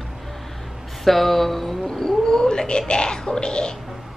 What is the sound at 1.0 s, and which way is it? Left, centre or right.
Speech, centre.